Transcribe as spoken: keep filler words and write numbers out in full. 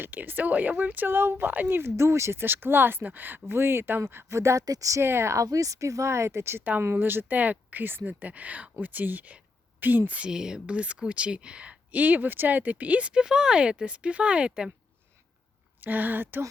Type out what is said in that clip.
Скільки всього я вивчила у ванні, в душі, це ж класно. Ви там, вода тече, а ви співаєте, чи там лежите, киснете у цій пінці блискучій. І вивчаєте, і співаєте, співаєте. А, то.